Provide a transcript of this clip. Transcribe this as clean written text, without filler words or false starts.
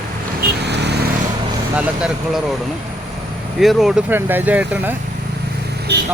നല്ല തിരക്കുള്ള റോഡാണ്. ഈ റോഡ് ഫ്രണ്ടേജായിട്ടാണ്.